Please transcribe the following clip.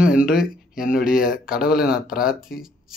என்று என்னுடைய கடவுளை நான் பிரார்த்தி.